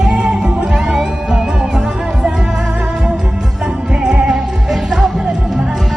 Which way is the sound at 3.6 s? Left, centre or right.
Right.